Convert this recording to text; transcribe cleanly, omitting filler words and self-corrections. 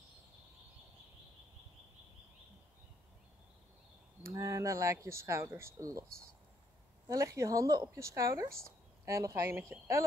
En dan laat je je schouders los. Dan leg je je handen op je schouders. En dan ga je met je ellebogen.